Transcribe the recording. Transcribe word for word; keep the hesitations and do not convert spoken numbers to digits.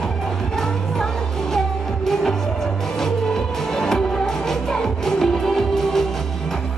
ขอให้สองเรากันอยู่กับฉันทุกนาทีอยู่มาด้วยกันคนดี